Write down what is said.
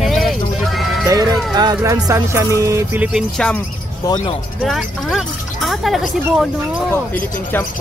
Direct grandson siya ni Philippine Champ Bono. Talaga si Bono. Opo, Philippine Champ.